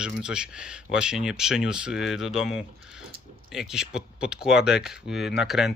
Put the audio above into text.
Żebym coś właśnie nie przyniósł do domu, jakiś podkładek, nakrętek.